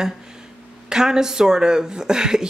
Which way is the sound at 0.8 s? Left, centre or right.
Centre.